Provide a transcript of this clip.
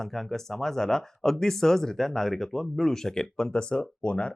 समाजाला अगदी सहजरित्या नागरिकत्व मिळू शकेल, पण तसं होणार.